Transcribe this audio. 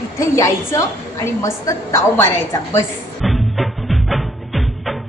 इथे यायचं आणि मस्त ताव मारायचा बस.